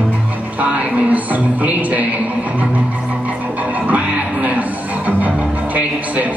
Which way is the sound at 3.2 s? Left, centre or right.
Right.